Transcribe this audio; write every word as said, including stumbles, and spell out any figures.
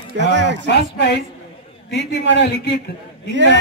First prize Teetimada Likhith.